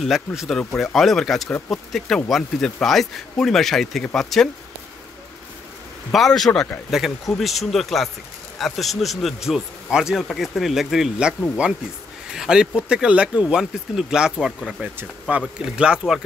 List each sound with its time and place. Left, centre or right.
0.0 s speech: centre
6.1 s speech: centre
10.2 s speech: centre
12.4 s speech: centre